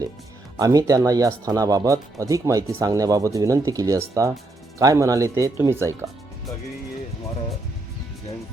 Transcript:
आम्ही त्यांना या स्थानाबाबत अधिक माहिती सांगण्याबाबत विनंती केली असता काय म्हणाले ते तुम्हीच ऐका. मुक्तागिरी ये हमारा जैन.